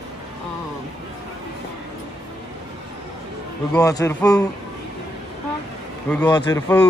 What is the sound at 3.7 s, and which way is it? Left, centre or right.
Speech, centre.